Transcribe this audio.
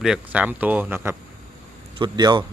เลขสามตัวนะครับ ชุดเดียว